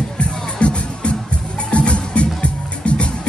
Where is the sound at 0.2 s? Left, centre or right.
Left.